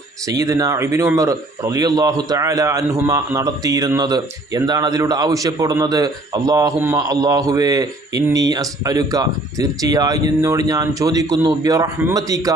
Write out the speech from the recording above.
സയ്യിദ്ന ഇബ്നു ഉമർ റളിയല്ലാഹു തആല അൻഹുമ നടത്തിയിരുന്നത്. എന്താണ് അതിലൂടെ ആവശ്യപ്പെടുന്നത്? അല്ലാഹുമ്മ, അല്ലാഹുവേ, ഇന്നി അസ്അലുക, തീർച്ചയായും നിന്നോട് ഞാൻ ചോദിക്കുന്നു, ബിറഹ്മതിക.